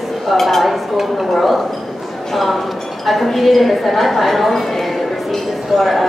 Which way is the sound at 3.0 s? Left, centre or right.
Centre.